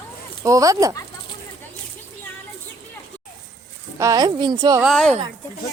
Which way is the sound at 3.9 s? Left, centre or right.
Centre.